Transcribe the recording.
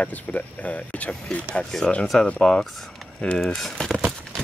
Package for the HFP package. So inside the box is